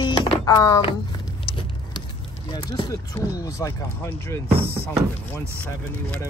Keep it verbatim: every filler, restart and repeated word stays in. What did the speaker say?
Um, Yeah, just the tool was like a hundred and something, one seventy, whatever.